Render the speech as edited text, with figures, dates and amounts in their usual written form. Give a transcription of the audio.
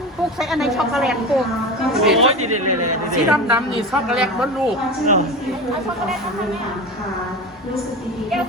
ปลูกใส่อันไหนช็อกโกแลตปลูก โอ้ยดีเลยเลย สีดำๆนี่ช็อกโกแลตเบิดลูก เอาช็อกโกแลตมาค่ะ รู้สึกดีๆ